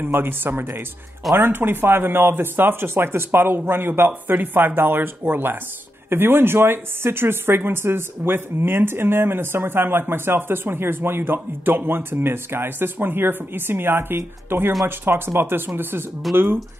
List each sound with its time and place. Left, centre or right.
0.0 s speech: right